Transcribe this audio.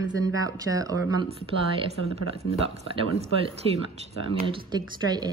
Amazon voucher or a month's supply of some of the products in the box, but I don't want to spoil it too much, so I'm going to just dig straight in.